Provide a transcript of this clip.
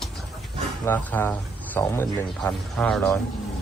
ราคา 21,500